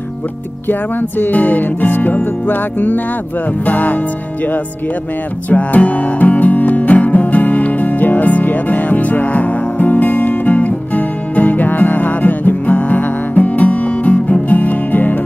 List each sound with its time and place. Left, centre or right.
0.7 s music: left
5.5 s music: left